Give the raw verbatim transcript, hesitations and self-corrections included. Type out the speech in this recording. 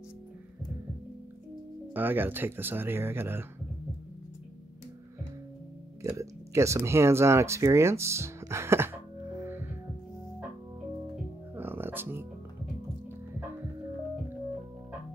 I gotta take this out of here. I gotta get it, get some hands-on experience. Oh, that's neat.